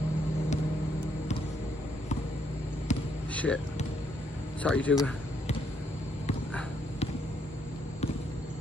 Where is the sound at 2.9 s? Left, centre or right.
Left.